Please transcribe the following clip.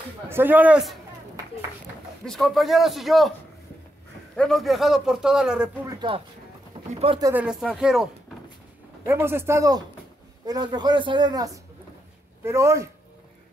Señores, mis compañeros y yo hemos viajado por toda la República y parte del extranjero. Hemos estado en las mejores arenas, pero hoy